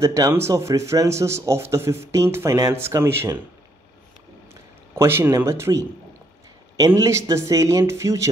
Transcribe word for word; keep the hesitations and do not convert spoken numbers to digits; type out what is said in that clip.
The terms of references of the fifteenth Finance Commission. Question number three. Enlist the salient features.